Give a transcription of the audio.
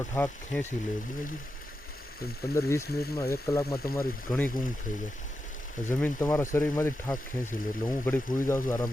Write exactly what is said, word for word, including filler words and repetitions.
ઠાક ખેંચી લે, બરાબર. પંદર વીસ મિનિટમાં, એક કલાકમાં તમારી ઘણી ઊંઘ થઈ જાય. જમીન તમારા શરીરમાંથી ઠાક ખેંચી લે. એટલે હું ઘડીક સૂઈ જાઉં છું, આરામ.